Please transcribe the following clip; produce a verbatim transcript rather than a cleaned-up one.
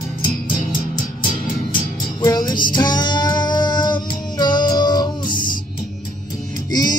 Well, as time goes.